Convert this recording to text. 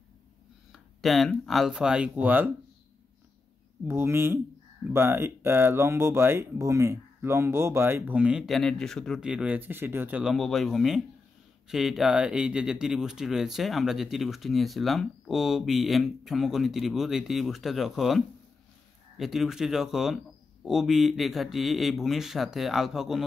Tan alpha equal ভূমি by লম্ব by ভূমি, লম্ব বাই ভূমি। ট্যানের যে সূত্রটি রয়েছে সেটি হচ্ছে লম্ব বাই ভূমি। সেইটা এই যে ত্রিভুজটি রয়েছে, আমরা যে ত্রিভুজটি নিয়েছিলাম OBM সমকোণী ত্রিভুজ, এই ত্রিভুজটি যখন OB রেখাটি এই ভূমির সাথে আলফা কোণ।